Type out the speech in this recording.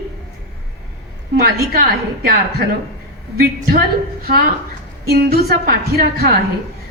मालिका आहे त्या अर्थानं. विठ्ठल हा इंदूचा पाठीराखा आहे.